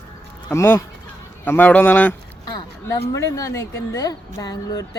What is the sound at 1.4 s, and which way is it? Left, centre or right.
Speech, left.